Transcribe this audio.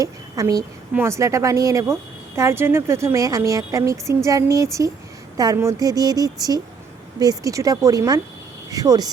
আমি মশলাটা বানিয়ে নেব। তার জন্য প্রথমে আমি একটা মিক্সিং জার নিয়েছি, তার মধ্যে দিয়ে দিচ্ছি বেশ কিছুটা পরিমাণ সর্ষে।